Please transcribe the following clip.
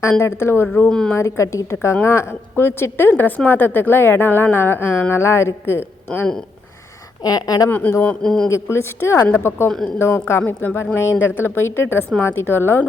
அந்த இடத்துல ஒரு ரூம் மாதிரி கட்டிக்கிட்டு இருக்காங்க. குளிச்சுட்டு ட்ரெஸ் மாற்றுறதுக்குலாம் இடம்லாம் நல்லா இருக்குது. இடம் இங்கே குளிச்சுட்டு அந்த பக்கம் இந்த காமிப்பேன் பாருங்களேன். இந்த இடத்துல போயிட்டு ட்ரெஸ் மாற்றிட்டு வரலாம்.